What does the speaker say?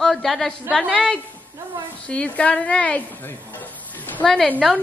Oh, Dada, she's got an egg. No more. She's got an egg. Hey. Lennon, no.